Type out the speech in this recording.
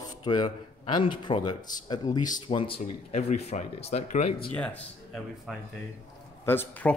Software and products at least once a week, every Friday. Is that correct? Yes, every Friday. That's